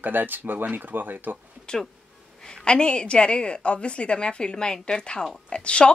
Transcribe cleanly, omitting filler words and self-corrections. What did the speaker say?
કદાચ ભગવાનની કૃપા હોય તો. ટ્રુ. અને જ્યારે ઓબ્વિયસલી તમે આ ફિલ્ડમાં એન્ટર થાઓ, શોખ.